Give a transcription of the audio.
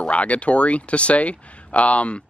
Derogatory to say.